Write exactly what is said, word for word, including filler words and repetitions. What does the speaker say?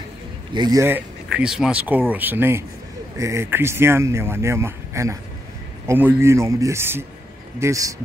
Yɛyɛ Christmas chorus ne eh, Christian nneɛma nneɛma, ɛna wɔn awie na wɔn de asi this.